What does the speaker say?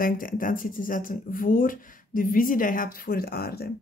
De intentie te zetten voor de visie die je hebt voor de aarde.